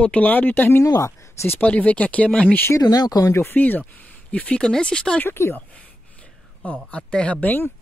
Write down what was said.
Outro lado e termino lá. Vocês podem ver que aqui é mais mexido, né? Onde eu fiz, ó. E fica nesse estágio aqui, ó. Ó, a terra bem.